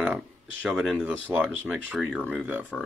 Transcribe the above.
Shove it into the slot. Just make sure you remove that first.